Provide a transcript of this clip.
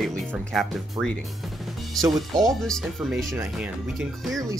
From captive breeding. So with all this information at hand, we can clearly